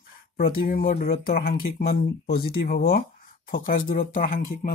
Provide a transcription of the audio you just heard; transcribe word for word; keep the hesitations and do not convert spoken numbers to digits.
প্ৰতিবিম্বৰ দূৰত্বৰ সাংখ্যিক মান পজিটিভ হ'ব, ফ'কাছ দূৰত্বৰ সাংখ্যিক মান।